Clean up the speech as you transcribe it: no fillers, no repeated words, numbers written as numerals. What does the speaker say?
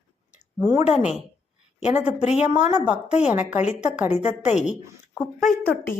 மூடனே, எனது பிரியமான பக்தை எனக்களித்த கடிதத்தை குப்பை தொட்டி.